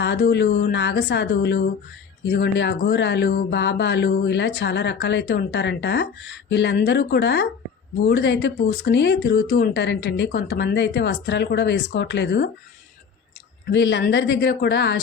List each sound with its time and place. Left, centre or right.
0.0 s speech: left
13.7 s speech: left